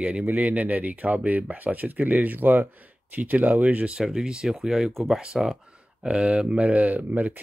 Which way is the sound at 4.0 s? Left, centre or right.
Centre.